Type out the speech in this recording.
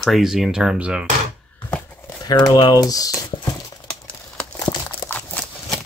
Crazy in terms of parallels.